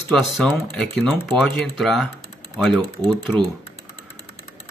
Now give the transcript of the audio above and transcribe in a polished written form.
Situação é que não pode entrar. Olha, outro.